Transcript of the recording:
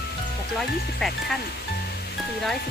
628 ขั้น